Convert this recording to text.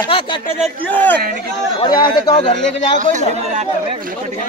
और यहाँ से कहो घर लेके जाए कोई।